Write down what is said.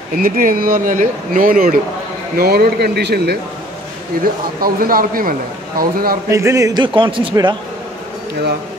എന്നിട്ട് എന്ന് പറഞ്ഞാൽ നോ ലോഡ് കണ്ടീഷനിൽ ഇത് 1000 RPM അല്ലേ? 1000 RPM. ഇതിൽ ഇത് കോൺസ്റ്റന്റ് സ്പീഡാ? ഏതാ?